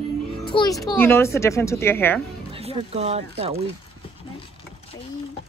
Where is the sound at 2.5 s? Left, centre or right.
Centre.